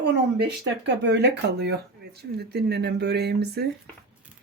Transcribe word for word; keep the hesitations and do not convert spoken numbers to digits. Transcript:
on on beş dakika böyle kalıyor. Evet, şimdi dinlenen böreğimizi.